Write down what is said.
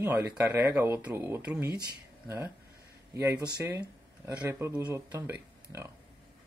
Ó, ele carrega outro MIDI, né? E aí você reproduz outro também. Ó.